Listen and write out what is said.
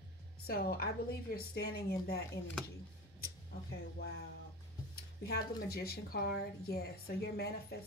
So I believe you're standing in that energy. Okay, wow. We have the Magician card. Yes, so you're manifesting.